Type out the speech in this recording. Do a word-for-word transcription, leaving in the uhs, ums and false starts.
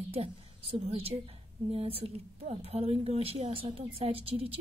دِتھ۔ صُبحٲے چھِ سُہ پھۄلوٕنۍ گاشے آسان تِم ژَرِ چِرِ چِرِ۔